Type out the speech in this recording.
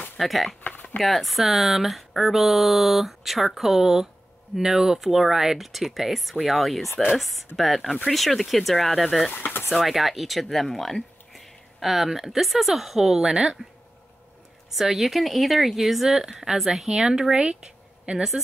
Okay, got some herbal charcoal no fluoride toothpaste. We all use this, but I'm pretty sure the kids are out of it, so I got each of them one. This has a hole in it, so you can either use it as a hand rake, and this is